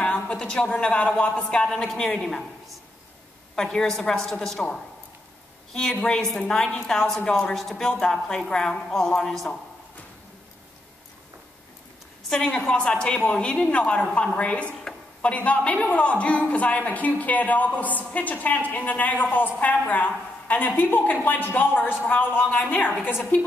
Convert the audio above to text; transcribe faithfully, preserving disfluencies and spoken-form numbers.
With the children of Attawapiskat and the community members. But here's the rest of the story. He had raised the ninety thousand dollars to build that playground all on his own. Sitting across that table, he didn't know how to fundraise, but he thought, maybe what I'll do, because I am a cute kid, I'll go pitch a tent in the Niagara Falls campground, and then people can pledge dollars for how long I'm there, because if people